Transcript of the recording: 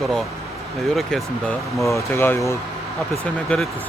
네, 이렇게 했습니다. 뭐 제가 요 앞에 설명드렸듯이.